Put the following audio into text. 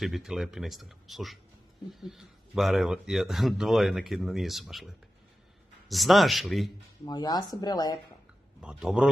Biti lepi na Instagramu. Slušaj. Bar evo, dvoje neki nisu baš lepi. Znaš li... Ma ja sam bre lepa. Ma dobro.